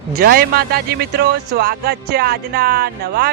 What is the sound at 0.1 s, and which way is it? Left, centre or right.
Speech, right.